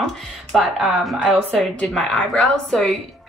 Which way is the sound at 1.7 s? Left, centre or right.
Centre.